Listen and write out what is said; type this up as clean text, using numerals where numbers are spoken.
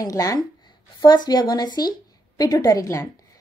Gland. First we are going to see pituitary gland.